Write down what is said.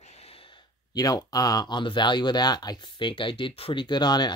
You know, on the value of that, I think I did pretty good on it.